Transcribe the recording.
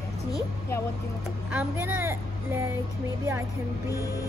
Me? Yeah, what do you want? I'm gonna, like, maybe I can be.